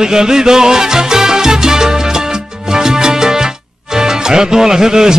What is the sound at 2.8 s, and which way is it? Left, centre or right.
Music, right.